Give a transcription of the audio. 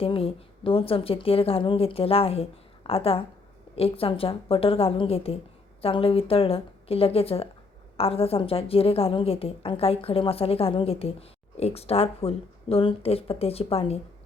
मी 2 चमचे तेल घालून घेतलेलं आहे. आता 1 चमचा बटर घालून घेते. चांगलं वितळलं की लगेच अर्धा चमचा जिरे घालून घेते आणि काही खडे मसाले घालून घेते. 1 स्टार फूल, 2 तेजपत्त्याची पाने.